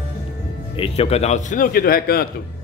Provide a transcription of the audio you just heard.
Este é o canal Sinuquinha do Recanto.